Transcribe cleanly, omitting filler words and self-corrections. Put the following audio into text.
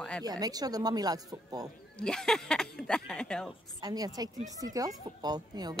Yeah, make sure the mummy likes football. Yeah, that helps. And yeah, take them to see girls football. You know,